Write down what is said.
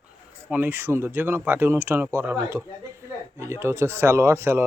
অনেক সুন্দর, যে কোনো পার্টি অনুষ্ঠানে পরার মতো। এই যেটা হচ্ছে সালোয়ার।